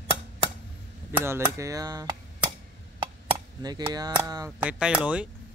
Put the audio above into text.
Bây giờ lấy cái tay lối.